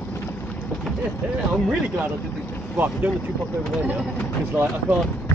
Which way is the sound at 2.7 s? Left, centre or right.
Right.